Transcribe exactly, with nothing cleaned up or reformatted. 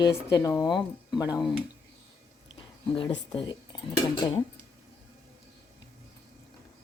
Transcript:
చేస్తేనో మనం గడుస్తుంది. ఎందుకంటే.